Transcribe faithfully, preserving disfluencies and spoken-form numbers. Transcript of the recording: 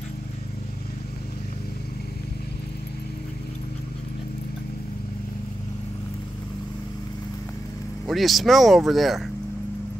What do you smell over there?